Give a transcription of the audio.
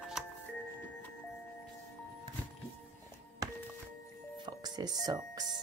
Fox's socks.